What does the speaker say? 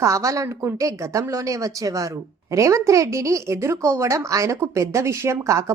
కావాలనుకుంటే గతంలోనే వచ్చేవారు. రేవంత్ రెడ్డిని ఎదుర్కోవడం ఆయనకు పెద్ద విషయం కాక.